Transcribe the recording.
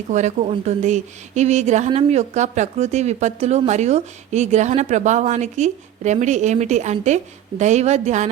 వరకు ఉంటుంది. ఇవి గ్రహణం యొక్క ప్రకృతి విపత్తులు మరియు ఈ గ్రహణ ప్రభావానికి రెమెడీ ఏమిటి అంటే దైవ ధ్యానం.